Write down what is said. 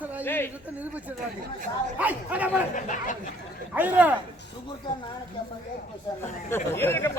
நிரூபிச்சிடுறாங்க. ஐயரே. சுகர் தான் 450 ஏறி போச்சு. இருக்கட்டும்.